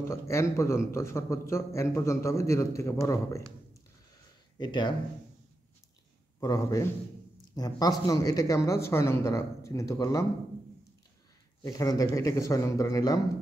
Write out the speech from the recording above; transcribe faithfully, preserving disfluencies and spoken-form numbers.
N পর্যন্ত, সর্বোচ্চ N পর্যন্ত হবে, জিরোর থেকে বড় হবে, এটা বড় হবে। হ্যাঁ, পাঁচ নং, এটাকে আমরা ছয় নং দ্বারা চিহ্নিত করলাম। এখানে দেখো, এটাকে ছয় নং দ্বারা নিলাম।